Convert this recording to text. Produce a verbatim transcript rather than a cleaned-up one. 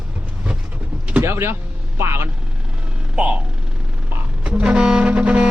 เดี๋ยวเดี๋ยวป่ากัน ป่อ ป่า